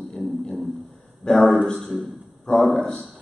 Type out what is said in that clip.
in barriers to progress.